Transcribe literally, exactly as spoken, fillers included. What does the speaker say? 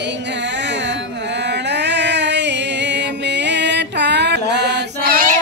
में।